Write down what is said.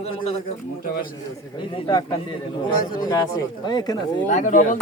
মোটা একখান দিয়ে দেন। আছে। এখানে আছে।